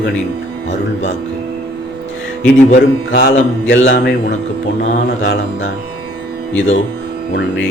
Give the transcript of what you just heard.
முருகனின் அருள்வாக்கு. இனி வரும் காலம் எல்லாமே உனக்கு பொன்னான காலம்தான். இதோ உன்னை.